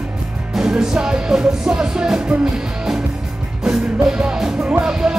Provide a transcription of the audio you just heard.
In the shape of a sausage booth. We move throughout the